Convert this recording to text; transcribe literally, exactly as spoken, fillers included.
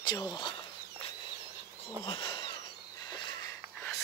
Jo.